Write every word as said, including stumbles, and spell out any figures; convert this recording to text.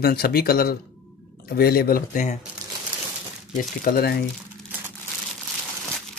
सभी colour available होते हैं। ये इसके कलर हैं ये।